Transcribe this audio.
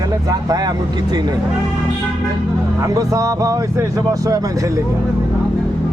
যা তাই আমি কিছুই নেই। আমগো চাওয়া পাওয়া হয়েছে এসব অসহায় মানুষের লেগে।